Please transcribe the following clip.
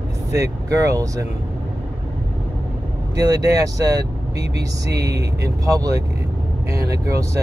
thick girls. And the other day I said BBC in public, and a girl said,